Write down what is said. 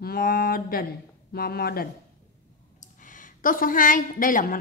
Modern, more modern. Câu số 2, đây là món.